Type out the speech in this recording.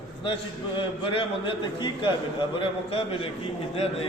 Значить, беремо не такий кабель, а беремо кабель, який йде на.